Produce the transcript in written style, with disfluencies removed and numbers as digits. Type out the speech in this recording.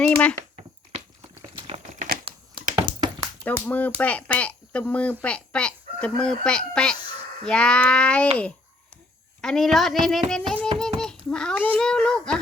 นี่มา ตบมือแปะแปะตบมือแปะแปะตบมือแปะแปะยาย อันนี้รอดนี่นี่นี่นี่นี่นี่มาเอาเร็วๆลูกอ่ะ